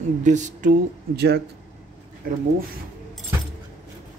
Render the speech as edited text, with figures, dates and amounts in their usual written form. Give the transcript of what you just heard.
This two jack remove.